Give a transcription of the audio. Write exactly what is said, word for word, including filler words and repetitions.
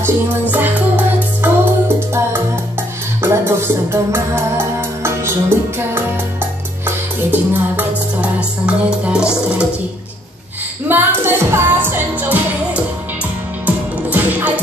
Stačí len zachovať svoju tvár, lebo v sebe máš unikát. Jediná vec, ktorá sa nedá stratiť. Máme vášeň, čo je. Aj.